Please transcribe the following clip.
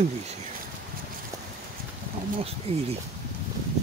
Here. Almost 80.